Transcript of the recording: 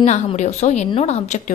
ஆக முடியும். ஸோ என்னோட ஆப்ஜெக்டிவ்.